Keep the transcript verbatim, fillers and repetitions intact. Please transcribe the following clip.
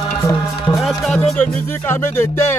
Escadron de musique armée de terre.